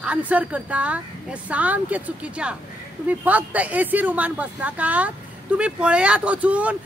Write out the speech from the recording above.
Answer करता हें सामकें चुकीचें. तुमी फक्त एसी रुमान बसनाकात, तुमी पळयात वचून.